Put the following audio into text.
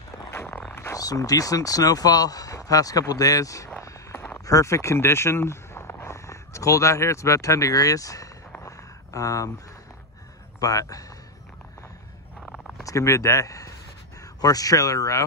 Some decent snowfall past couple days. Perfect condition. It's cold out here, it's about 10 degrees. But it's gonna be a day. Horse trailer row.